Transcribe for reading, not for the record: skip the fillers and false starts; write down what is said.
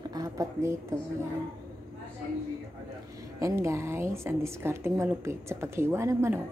Apat dito. Ayan. Yan guys, ang diskarteng malupit sa paghiwa ng manok.